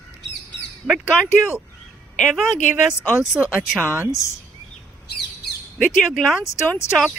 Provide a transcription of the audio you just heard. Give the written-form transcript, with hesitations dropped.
But can't you ever give us also a chance? With your glance, don't stop.